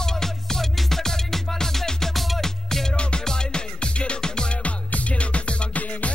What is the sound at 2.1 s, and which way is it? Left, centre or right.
Music, centre.